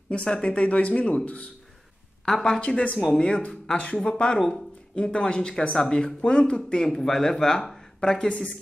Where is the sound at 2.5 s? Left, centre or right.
Left.